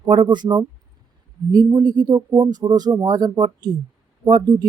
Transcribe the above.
পরের প্রশ্ন, নিম্নলিখিত কোন ষোড়শ মহাজনপদ দুটি?